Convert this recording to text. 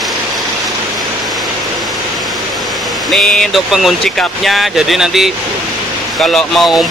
Ini untuk pengunci kapnya, jadi nanti kalau mau